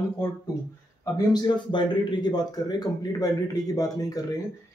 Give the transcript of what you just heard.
और 2। अभी हम सिर्फ बाइनरी ट्री की बात कर रहे हैं, complete binary tree की बात नहीं कर रहे हैं।